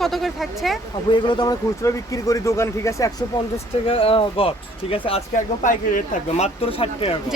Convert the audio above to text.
কত করে থাকছে? আপু, এগুলো তো আমরা খুচরো বিক্রি করি দোকান, ঠিক আছে, 150 টাকা গজ, ঠিক আছে। আজকে একদম পাইকারি রেট থাকবে মাত্র 60 টাকা গজ।